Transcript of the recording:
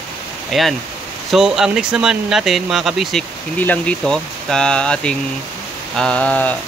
Ayan. So ang next naman natin mga kabisik, hindi lang dito sa ating